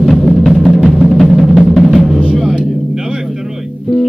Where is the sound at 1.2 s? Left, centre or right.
Centre.